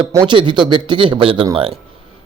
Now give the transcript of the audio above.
পৌঁছে ধৃত ব্যক্তিকে হেফাজতে নেয়।